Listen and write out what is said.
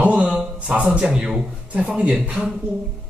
然后呢，撒上酱油，再放一点汤菇。